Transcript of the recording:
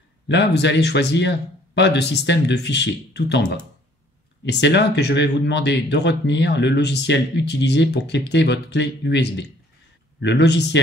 Là, vous allez choisir Pas de système de fichiers, tout en bas. Et c'est là que je vais vous demander de retenir le logiciel utilisé pour crypter votre clé USB. Le logiciel